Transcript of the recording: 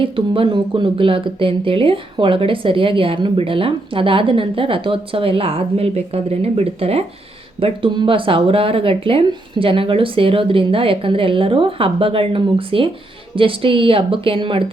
ತುಂಬ ನೂಕು ನುಗ್ಗಲಾಗುತ್ತೆ ಅಂತೇಳಿ ಒಳಗಡೆ ಸರಿಯಾಗಿ ಯಾರನ್ನೂ ಬಿಡಲ್ಲ. ಅದಾದ ನಂತರ ರಥೋತ್ಸವ ಎಲ್ಲ ಆದಮೇಲೆ ಬೇಕಾದ್ರೇ ಬಿಡ್ತಾರೆ. ಬಟ್ ತುಂಬ ಸಾವಿರಾರು ಗಟ್ಟಲೆ ಜನಗಳು ಸೇರೋದ್ರಿಂದ, ಯಾಕಂದರೆ ಎಲ್ಲರೂ ಹಬ್ಬಗಳನ್ನ ಮುಗಿಸಿ ಜಸ್ಟ್ ಈ ಹಬ್ಬಕ್ಕೆ ಏನು ಮಾಡ್ತಾರೆ.